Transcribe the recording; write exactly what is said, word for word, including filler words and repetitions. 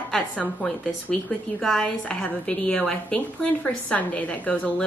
At some point this week with you guys. I have a video I think planned for Sunday that goes a little